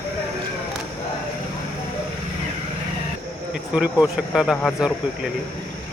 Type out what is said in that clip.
ही चुरी पाहू शकता, 10,000 रुपये विकलेली.